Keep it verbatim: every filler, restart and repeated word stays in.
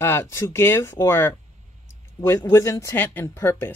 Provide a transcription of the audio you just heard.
Uh, to give or with, with intent and purpose.